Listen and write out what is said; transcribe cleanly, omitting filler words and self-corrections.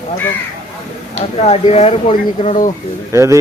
അടിവയറ് പൊളിഞ്ഞിക്കണടോ. ഏത്?